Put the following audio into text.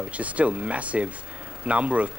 Which is still massive number of